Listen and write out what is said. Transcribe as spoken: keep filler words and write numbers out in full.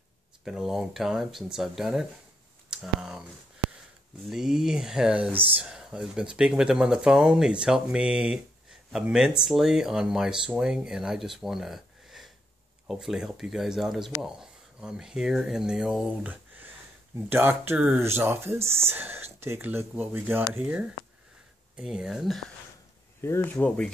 It's been a long time since I've done it. Um, Lee has, I've been speaking with him on the phone. He's helped me immensely on my swing, and I just want to hopefully help you guys out as well. I'm here in the old doctor's office. Take a look what we got here. And here's what we